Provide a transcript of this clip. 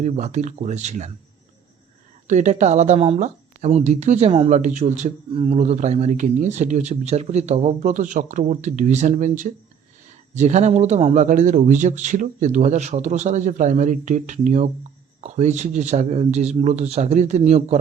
বাতিল করেছিলেন। তো এটা একটা আলাদা মামলা। এবং দ্বিতীয় যে মামলাটি চলছে মূলত প্রাইমারিকে নিয়ে, সেটি হচ্ছে বিচারপতি তপব্রত চক্রবর্তী ডিভিশন বেঞ্চে, যেখানে মূলত মামলাকারীদের অভিযোগ ছিল যে 2017 সালে যে প্রাইমারি টেট নিয়োগ হয়েছে, যে মূলত চাকরিতে নিয়োগ করা।